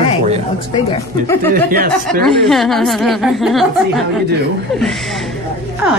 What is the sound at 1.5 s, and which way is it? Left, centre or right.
Speech, right.